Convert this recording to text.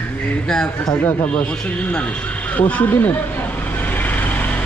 এটা খাজা খাবার। পরশু দিন বানাইছি। পরশু দিনের।